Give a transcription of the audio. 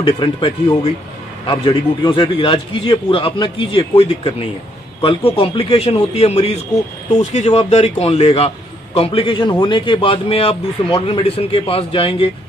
Different pathy हो गई। आप जड़ी बूटियों से इलाज कीजिए, पूरा अपना कीजिए, कोई दिक्कत नहीं है। कल को कॉम्प्लिकेशन होती है मरीज को तो उसकी जवाबदारी कौन लेगा? कॉम्प्लिकेशन होने के बाद में आप दूसरे मॉडर्न मेडिसिन के पास जाएंगे।